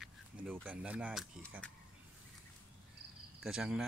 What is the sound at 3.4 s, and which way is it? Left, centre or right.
Speech, centre.